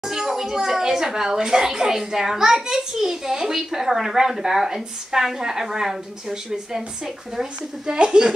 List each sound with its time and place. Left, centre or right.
0.0 s a child's voice: centre
7.8 s a woman's voice: right